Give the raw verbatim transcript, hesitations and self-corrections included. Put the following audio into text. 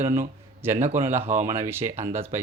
मित्रांनो, ज्यांना कोणाला हवामानाविषयी अंदाज पाहिजे.